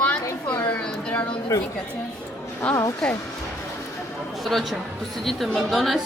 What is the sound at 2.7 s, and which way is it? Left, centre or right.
Speech, left.